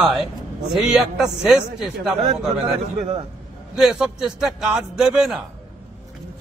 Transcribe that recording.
সেই একটা শেষ চেষ্টা মমতা ব্যানার্জি, কিন্তু এসব চেষ্টা কাজ দেবে না।